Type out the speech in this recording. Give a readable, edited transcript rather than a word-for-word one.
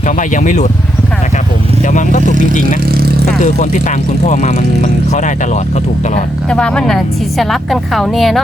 คำว่ายังไม่หลุด ค่ะ นะครับผมแต่มันก็ถูกจริงๆนะก็คือคนที่ตามคุณพ่อมามันเขาได้ตลอดเขาถูกตลอด แต่ว่ามันน่ะสิสลับกันเข้าแน่เนาะ